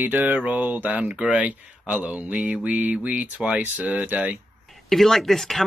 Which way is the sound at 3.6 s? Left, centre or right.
Right.